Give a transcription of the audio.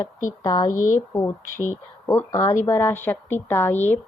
சக்தி தாயே போற்றி. ஓம் ஆதிபராசக்தி தாயே.